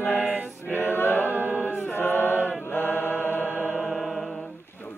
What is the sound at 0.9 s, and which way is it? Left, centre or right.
Choir, left.